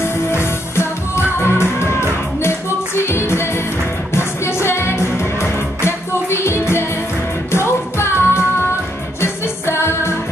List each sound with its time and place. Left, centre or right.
0.0 s music: left